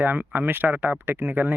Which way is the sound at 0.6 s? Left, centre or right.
Right.